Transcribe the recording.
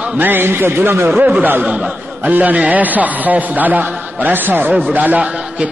मैं इनके दिलों में रोब डाल दूंगा। अल्लाह ने ऐसा खौफ डाला और ऐसा रोब डाला कि।